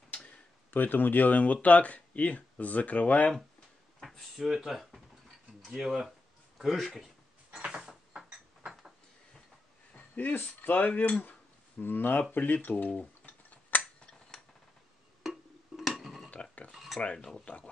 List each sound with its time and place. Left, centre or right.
0.1 s tick-tock: left
0.7 s speech: left
4.4 s speech: centre
7.5 s a sound: centre
10.1 s speech: left
13.2 s a sound: left
15.2 s a sound: centre
16.3 s cutlery: left
16.7 s cutlery: centre
17.0 s speech: left